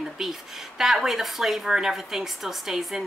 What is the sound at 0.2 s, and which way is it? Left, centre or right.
Speech, centre.